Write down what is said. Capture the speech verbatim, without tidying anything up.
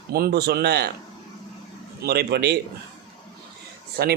முன்பு சொன்ன முறைப்படி சனி.